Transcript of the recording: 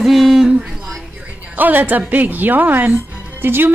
Oh, that's a big yawn. Did you